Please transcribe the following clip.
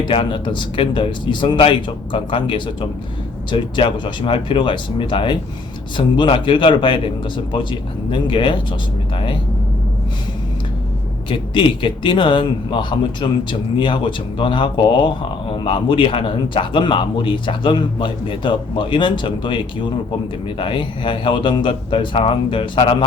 대한 어떤 스캔들, 이성과의 관계에서 좀 절제하고 조심할 필요가 있습니다. 승부나 결과를 봐야 되는 것은 보지 않는 게 좋습니다. 개띠는 뭐 한번쯤 정리하고 정돈하고 마무리하는 작은 마무리, 작은 뭐 매듭 뭐 이런 정도의 기운을 보면 됩니다. 해오던 것들, 상황들, 사람.